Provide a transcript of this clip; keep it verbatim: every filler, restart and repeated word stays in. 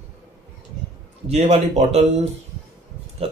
ये वाली बॉटल का।